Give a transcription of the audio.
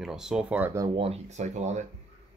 You know, so far I've done one heat cycle on it.